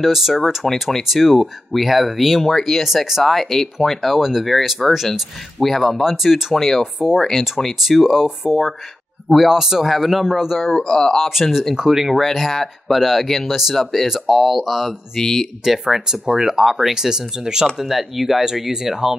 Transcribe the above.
Windows Server 2022. We have VMware ESXi 8.0 in the various versions. We have Ubuntu 20.04 and 22.04. We also have a number of other options, including Red Hat, but again, listed up is all of the different supported operating systems. And there's something that you guys are using at home.